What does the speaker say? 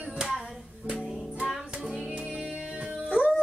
Times are new.